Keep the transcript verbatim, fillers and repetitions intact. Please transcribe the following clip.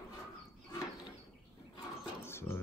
So.